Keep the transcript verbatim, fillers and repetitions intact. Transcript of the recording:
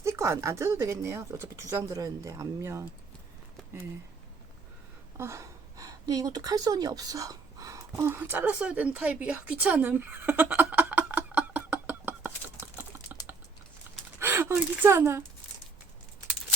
스티커 안, 안 뜯어도 되겠네요. 어차피 두 장 들어있는데 앞면. 예. 아, 근데 이것도 칼선이 없어. 어, 잘랐어야 되는 타입이야. 귀찮음. 어, 귀찮아.